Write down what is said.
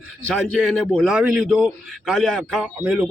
સાંજે એને બોલાવી લીધો. કાલે આખા અમે લોકો.